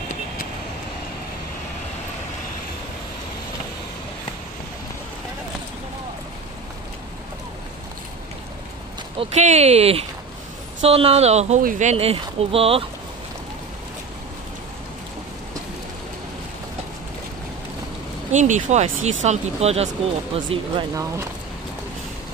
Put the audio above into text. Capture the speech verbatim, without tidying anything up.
Okay, so now the whole event is over. In before I see some people just go opposite right now.